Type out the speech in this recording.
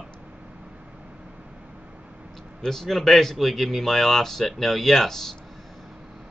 This is going to basically give me my offset. Now, yes,